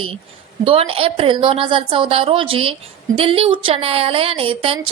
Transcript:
2 April 2014 रोजी दिल्ली उच्च न्यायालयाने त्यांच्या.